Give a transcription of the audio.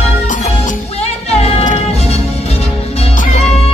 With us.